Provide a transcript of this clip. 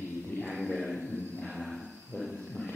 The anger that might